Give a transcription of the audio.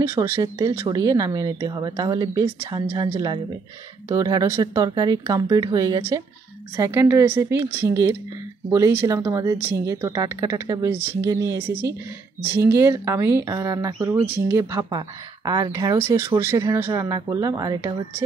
সর্ষের তেল ছড়িয়ে নামিয়ে নিতে হবে, তাহলে বেশ ঝাঁঝ ঝাঁঝ লাগবে। তো ঢ্যাঁড়সের তরকারি কমপ্লিট হয়ে গেছে। সেকেন্ড রেসিপি ঝিঙের, বলেইছিলাম তোমাদের ঝিঙে, তো টাটকা টাটকা বেশ ঝিঙে নিয়ে এসেছি। ঝিঙের আমি রান্না করব ঝিঙে ভাপা, আর ঢ্যাঁড়সের সর্ষে ঢ্যাঁড়স রান্না করলাম। আর এটা হচ্ছে।